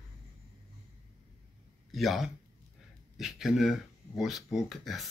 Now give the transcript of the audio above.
Ja, ich kenne Wolfsburg erst.